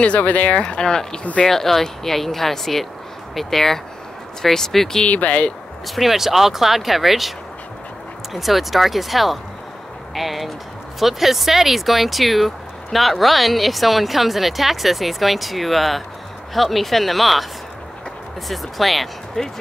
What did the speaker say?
Is over there. I don't know, you can barely, oh yeah, you can kind of see it right there. It's very spooky, but it's pretty much all cloud coverage. And so it's dark as hell. And Flip has said he's going to not run if someone comes and attacks us, and he's going to help me fend them off. This is the plan.